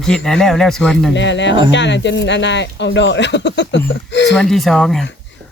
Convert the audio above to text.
คิดนะแล้ว แล้วสวนหนึ่ง แล้ว แล้วของเจ้าน่ะจนอันน่ะออกดอกแล้ว. สวนที่สองอะ.